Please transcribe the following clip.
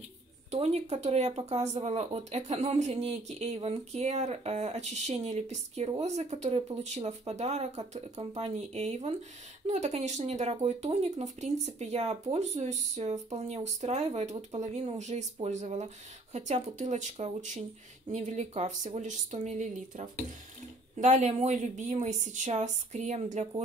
Тоник, который я показывала от эконом-линейки Avon Care, очищение лепестки розы, который я получила в подарок от компании Avon. Ну, это, конечно, недорогой тоник, но, в принципе, я пользуюсь, вполне устраивает. Вот половину уже использовала, хотя бутылочка очень невелика, всего лишь 100 мл. Далее мой любимый сейчас крем для кожи.